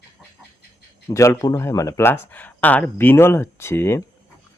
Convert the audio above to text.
জলপূর্ণ হয় মানে প্লাস। আর বিনল হচ্ছে।